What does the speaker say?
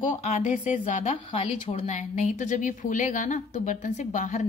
को आधे से ज्यादा खाली छोड़ना है, नहीं तो जब ये फूलेगा ना तो बर्तन से बाहर।